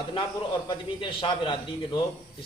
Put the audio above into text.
अदनापुर और पद्मी के शाह बिरादरी के लोग।